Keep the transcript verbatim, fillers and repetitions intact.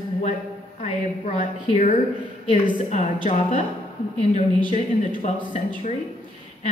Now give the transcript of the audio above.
What I have brought here is uh, Java, Indonesia, in the twelfth century.